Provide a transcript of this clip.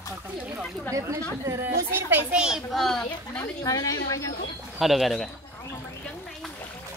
वो सिर्फ ऐसे ही। Thôi được rồi, được rồi.